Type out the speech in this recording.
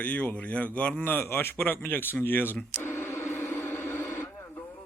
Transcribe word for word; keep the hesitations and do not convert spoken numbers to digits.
İyi olur ya. Karnına aç bırakmayacaksın cihazın. Aynen doğru.